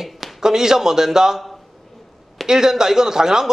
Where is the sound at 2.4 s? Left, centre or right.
Centre.